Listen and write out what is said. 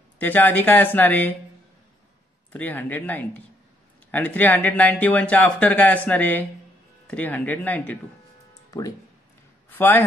त्याच्या आधी काय असणार आहे? 390. आणि 391च्या आफ्टर काय असणार आहे? 392. पुढे 5.